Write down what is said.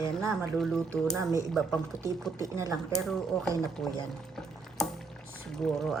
Ayan na, maluluto na. May iba pang puti-puti na lang, pero okay na po yan. Siguro.